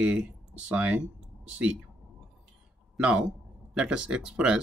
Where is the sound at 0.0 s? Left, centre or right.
Centre.